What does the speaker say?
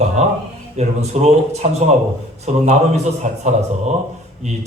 여러분 서로 찬송하고 서로 나누면서 살아서 이.